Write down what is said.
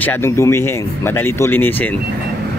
Masyadong dumihin, madali ito linisin.